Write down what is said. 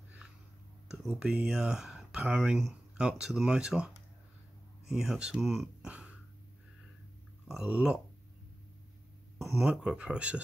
that will be powering out to the motor. And you have a lot of microprocessors.